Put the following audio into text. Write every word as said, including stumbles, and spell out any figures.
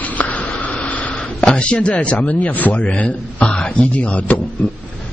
啊，现在咱们念佛人啊，一定要懂。